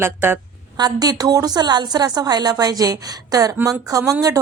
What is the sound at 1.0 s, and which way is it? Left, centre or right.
A woman's voice, right.